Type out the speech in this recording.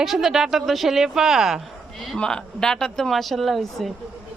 সুন্দর ডাটা তো শেলেপা, ডাটা তো মাশাল্লাহ হয়েছে।